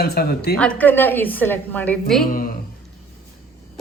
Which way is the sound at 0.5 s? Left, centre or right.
Centre.